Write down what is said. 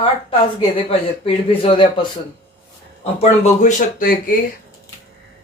8 तास गेले पाहिजेत पीठ भिजवल्यापासून. आपण बघू शकतोय की.